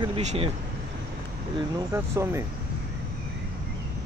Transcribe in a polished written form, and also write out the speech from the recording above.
Aquele bichinho. Ele nunca some.